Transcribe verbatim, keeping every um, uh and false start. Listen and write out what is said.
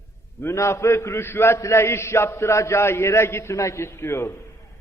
Münafık rüşvetle iş yaptıracağı yere gitmek istiyor.